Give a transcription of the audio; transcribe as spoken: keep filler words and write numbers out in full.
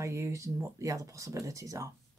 I used and what the other possibilities are.